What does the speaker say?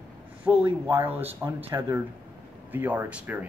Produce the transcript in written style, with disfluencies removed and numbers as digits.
Fully wireless, untethered VR experience.